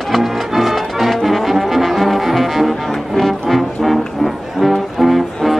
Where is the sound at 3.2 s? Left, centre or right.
Centre.